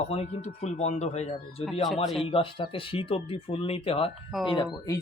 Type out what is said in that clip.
তখনই কিন্তু ফুল বন্ধ হয়ে যাবে। যদি আমার এই গাছটাতে শীত অবধি ফুল নিতে হয়, এই দেখো এই।